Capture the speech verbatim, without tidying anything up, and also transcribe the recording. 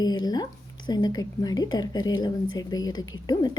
ಎಲ್ಲ ಸಣ್ಣ ಕಟ್ ಮಾಡಿ ತರಕಾರಿ ಎಲ್ಲ ಒಂದು ಸೈಡ್ ಬೇಯೋದಕ್ಕಿಟ್ಟು ಮತ್ತು.